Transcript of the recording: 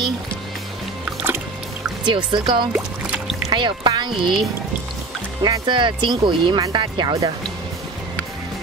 90公，还有斑鱼，你看这金骨鱼蛮大条的。